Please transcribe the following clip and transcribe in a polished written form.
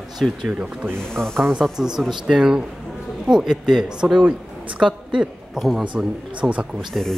集中力というか観察する視点を得て、それを使ってパフォーマンスを創作をしている。